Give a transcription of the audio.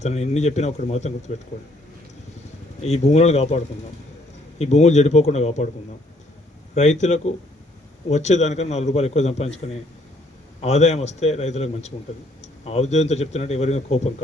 తను ఎన్ని చెప్పినా ఒకటి మాత్రం గుర్తుపెట్టుకోండి, ఈ భూములను కాపాడుకుందాం, ఈ భూములు చెడిపోకుండా కాపాడుకుందాం. రైతులకు వచ్చేదానికన్నా 4 రూపాయలు ఎక్కువ సంపాదించుకునే ఆదాయం వస్తే రైతులకు మంచిగా ఉంటుంది. ఆ ఉద్యోగంతో చెప్తున్నట్టు ఎవరి మీద కోపం కాదు.